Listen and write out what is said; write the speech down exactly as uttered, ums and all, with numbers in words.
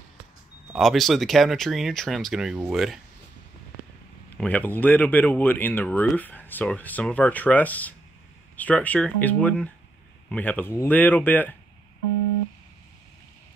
Obviously, the cabinetry and your trim is gonna be wood. We have a little bit of wood in the roof, so some of our truss structure is wooden. And we have a little bit